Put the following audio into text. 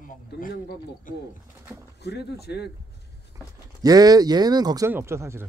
동양밥 먹고 그래도 제 얘는 걱정이 없죠, 사실은.